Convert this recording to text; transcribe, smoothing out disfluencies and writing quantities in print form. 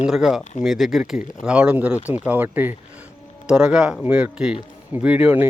తొందరగా మీ దగ్గరికి రావడం జరుగుతుంది. కాబట్టి త్వరగా మీకు వీడియోని.